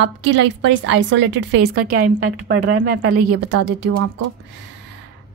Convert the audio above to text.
आपकी लाइफ पर इस आइसोलेटेड फेज़ का क्या इम्पैक्ट पड़ रहा है, मैं पहले ये बता देती हूँ आपको।